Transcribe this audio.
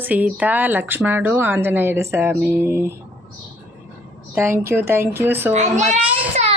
Sita, లక్ష్మణుడు, ఆంజనేయుడు స్వామి. Thank you, thank you so much.